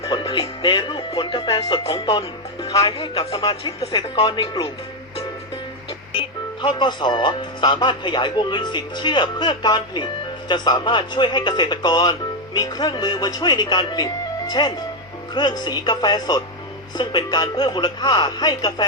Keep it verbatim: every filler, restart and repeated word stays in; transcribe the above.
ผลผลิตในรูปผลกาแฟสดของตน ขายให้กับสมาชิกเกษตรกรในกลุ่ม ธกส สามารถขยายวงเงินสินเชื่อเพื่อการผลิต จะสามารถช่วยให้เกษตรกรมีเครื่องมือมาช่วยในการผลิต เช่น เครื่องสีกาแฟสด ซึ่งเป็นการเพิ่มมูลค่าให้กาแฟ